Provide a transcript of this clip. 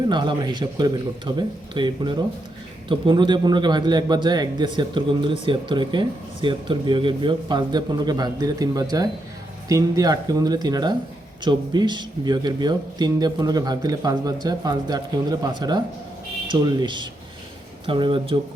না হলে আমরা হিসাব করে বের করতে হবে। তো এই 15, তো 15 দিয়ে 15কে ভাগ দিলে একবার যায়, 1 দিয়ে 76 গুণ দিলে 76 একে 76 বিয়োগের বিয়োগ, 5 দিয়ে 15কে ভাগ দিলে তিনবার যায়, 3 দিয়ে 8কে গুণ দিলে 3 আটা 24 বিয়োগের বিয়োগ, 3 দিয়ে 15কে ভাগ দিলে পাঁচবার যায়, 5 দিয়ে 8কে গুণ দিলে 5 আটা 40। তো আমরা এবার যোগ।